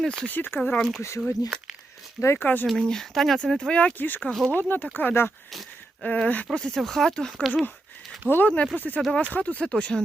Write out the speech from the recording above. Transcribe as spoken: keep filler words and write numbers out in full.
Сусідка зранку сьогодні. Да й каже мені: "Таня, це не твоя кішка, голодна така, да. Е, проситься в хату". Кажу: "Голодна і проситься до вас в хату, це точно.